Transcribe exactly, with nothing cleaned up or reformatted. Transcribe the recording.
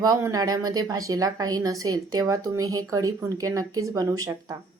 जेव्हा उन्हाळ्यामध्ये भाजीला काही नसेल तेव्हा तुम्ही हे कढी फुनके नक्कीच बनवू शकता.